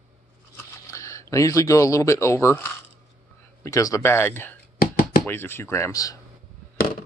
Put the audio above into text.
I usually go a little bit over because the bag weighs a few grams.